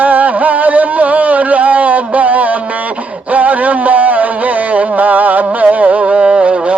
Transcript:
হর মোর বমি জন্ময়ে মামে।